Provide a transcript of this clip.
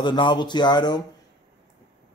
Another novelty item.